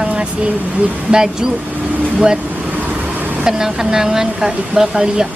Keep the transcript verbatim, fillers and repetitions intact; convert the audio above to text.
Ngasih baju buat kenang-kenangan Kak Iqbal kali ya.